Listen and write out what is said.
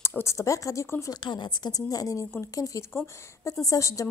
والتطبيق غادي يكون في القناة. كنتمنى انني نكون كنفيدكم. ما تنساوش.